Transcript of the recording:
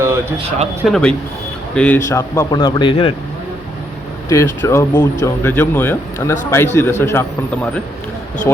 જે શાક છે ને ભાઈ, એ શાકમાં પણ આપણે છે ને ટેસ્ટ બહુ જ ગજબનો છે અને સ્પાઇસી રહેશે શાક પણ તમારે.